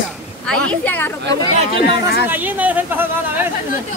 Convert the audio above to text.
Ahí se agarró carrera. ¿Quién va a agarrar su gallina? Es el pasado a la vez.